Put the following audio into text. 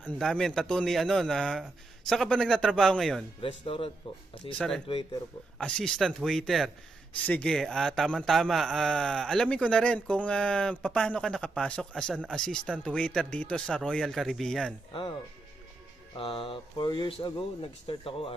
Ang dami ang tattoo ni ano na. Saan ka ba nagtatrabaho ngayon? Restaurant po. Assistant waiter po. Assistant waiter. Sige, tama-tama. Alamin ko na rin kung paano ka nakapasok as an assistant waiter dito sa Royal Caribbean. 4 years ago, nag-start ako.